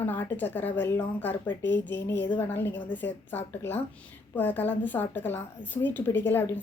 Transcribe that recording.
நாட்டு சக்கரை, வெல்லம், கருப்பட்டி, ஜீனி எது வேணாலும் நீங்கள் வந்து சேர்த்து சாப்பிட்டுக்கலாம். இப்போ கலந்து சாப்பிட்டுக்கலாம். ஸ்வீட்டு பிடிக்கலை அப்படின்னு.